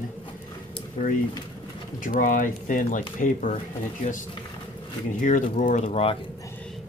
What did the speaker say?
Very dry, thin, like paper, and it just, you can hear the roar of the rocket.